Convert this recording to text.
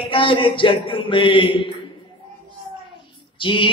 कर जग में।